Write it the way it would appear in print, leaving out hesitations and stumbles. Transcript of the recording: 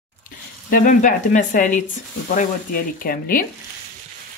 دابا من بعد ما ساليت البريوات ديالي كاملين.